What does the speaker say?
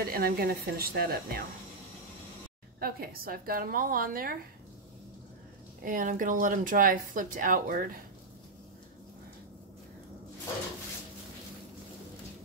And I'm going to finish that up now. Okay, so I've got them all on there, and I'm going to let them dry flipped outward.